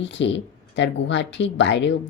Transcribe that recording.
খেয়ে তার গুহার ঠিক বাইরে।